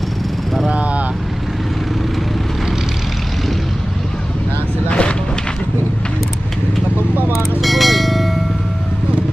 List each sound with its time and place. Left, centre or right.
0.7 s vehicle: right
4.8 s vehicle: left
7.3 s music: centre